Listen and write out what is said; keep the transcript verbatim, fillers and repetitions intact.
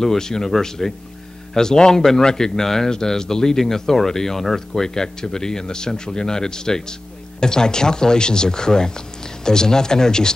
Louis University, has long been recognized as the leading authority on earthquake activity in the central United States. If my calculations are correct, there's enough energy.